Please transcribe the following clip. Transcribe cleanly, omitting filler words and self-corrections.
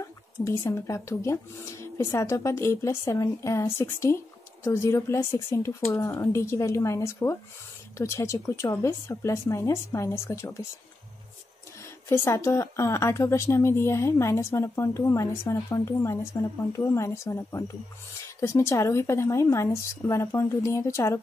20 हमें प्राप्त हो गया। फिर सातवां पद a plus 7 6d, तो 0 plus 6 into 4, d की वैल्यू -4, तो 6 चक्कू 24 और plus minus minus का 24। फिर आठवां प्रश्न हमें दिया है -1/2 -1/2 -1/2 और -1/2। तो इसमें चारों ही पद हमारे -1/2 दिए हैं, तो चारों।